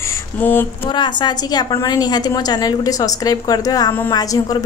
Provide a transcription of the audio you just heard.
ମୋର ଆଶା ଅଛି କି ଆପଣମାନେ ନିହାତି ମୋ ଚ୍ୟାନେଲକୁ ଟିକେ ସବସ୍କ୍ରାଇବ୍ କରିଦେବେ। ଆମ ମା ଝିଅଙ୍କର।